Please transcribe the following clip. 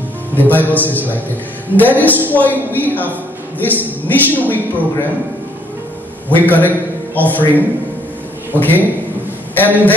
The Bible says like that. That is why we have this Mission Week program. We collect offering, okay? And